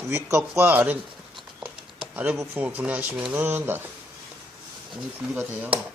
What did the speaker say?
윗것과 아래 부품을 분해하시면은 문이 분리가 돼요.